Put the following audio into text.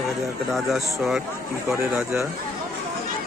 দেখা যাক রাজার শট কি করে রাজা।